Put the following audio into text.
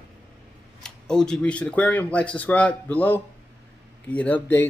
OG Reefsfit Aquarium, like, subscribe below. Get an update.